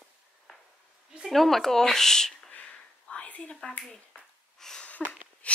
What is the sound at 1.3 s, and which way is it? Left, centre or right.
A woman's voice, centre.